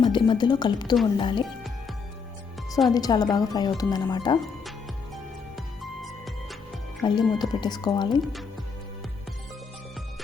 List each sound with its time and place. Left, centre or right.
0.0 s a woman's voice: centre
2.9 s a woman's voice: centre
5.1 s music: centre
7.0 s a woman's voice: centre